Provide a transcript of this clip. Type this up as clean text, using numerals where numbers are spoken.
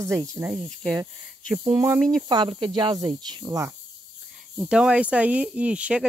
Azeite, né, gente? Que é tipo uma mini fábrica de azeite lá. Então é isso aí e chega.